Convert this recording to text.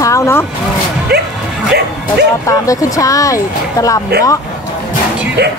ช้าเนาะ แล้วก็ตามด้วยขึ้นช่ายกระหล่ำเนาะ